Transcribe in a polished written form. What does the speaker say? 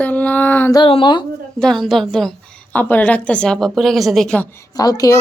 আল্লাহ, ধরো মা, দাঁড়ান দাঁড়ান দাঁড়ান, আপারে ডাকতেছে, আপা পড়ে গেছে দেখা কালকে।